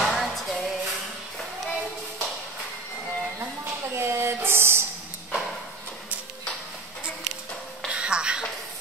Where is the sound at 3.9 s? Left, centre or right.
Right.